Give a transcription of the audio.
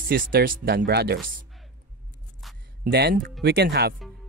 Sisters than brothers. Then, we can have